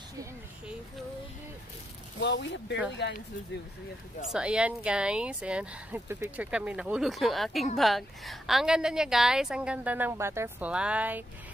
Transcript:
Sit in the shade for a little bit. Well, we have barely gotten into the zoo, so we have to go. So, ayan guys. Ayan, nagpipicture kami. Nahulog yung aking bag. Ang ganda niya, guys. Ang ganda ng butterfly.